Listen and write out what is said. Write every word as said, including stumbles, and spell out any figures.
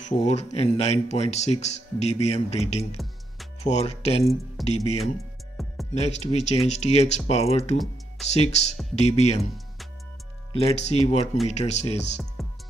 four and nine point six D B M reading for ten D B M. Next we change T X power to six D B M. Let's see what meter says.